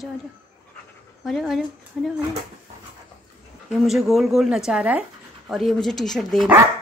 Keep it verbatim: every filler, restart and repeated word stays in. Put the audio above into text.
आजा आजा आजा आजा आजा। ये मुझे गोल गोल नचा रहा है और ये मुझे टी शर्ट दे रहा है।